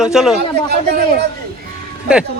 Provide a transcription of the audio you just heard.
চলো। বকা দেবে।